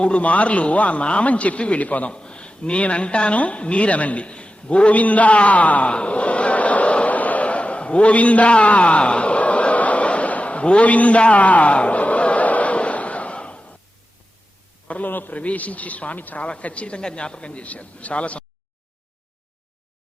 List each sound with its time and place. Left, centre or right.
0.0 s a woman's voice: left
2.1 s a woman's voice: left
5.9 s a sound: left
14.8 s a man's voice: left
15.1 s a man's voice: left
15.4 s a woman's voice: left